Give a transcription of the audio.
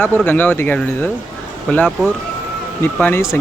ಕೊಲ್ಹಾಪುರ ಗಂಗಾವತಿ ಗಾಡಿ ಇದು. ಕೊಲ್ಹಾಪುರ ನಿಪ್ಪಾಣಿ.